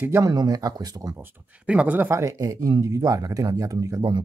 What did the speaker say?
Diamo il nome a questo composto. Prima cosa da fare è individuare la catena di atomi di carbonio.